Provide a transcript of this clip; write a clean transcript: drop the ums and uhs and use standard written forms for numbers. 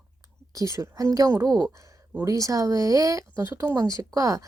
기술, 환경으로 우리 사회의 어떤 소통 방식과